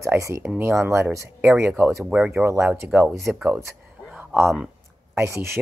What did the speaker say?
I see neon letters, area codes, where you're allowed to go, zip codes. I see